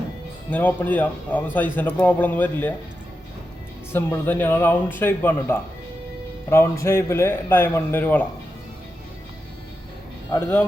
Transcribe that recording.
ഇങ്ങനെ ഓപ്പൺ ചെയ്യാം. അപ്പോൾ സൈസിന്റെ പ്രോബ്ലം ഒന്നും വരില്ല. സിമ്പിൾ തന്നെയാണ്. റൗണ്ട് ഷേപ്പാണ് കേട്ടോ. റൗണ്ട് ഷേപ്പിൽ ഡയമണ്ടിന്റെ ഒരു വള. അടുത്ത.